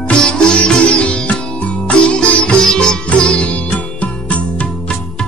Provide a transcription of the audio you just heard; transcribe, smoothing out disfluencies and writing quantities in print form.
(no speech)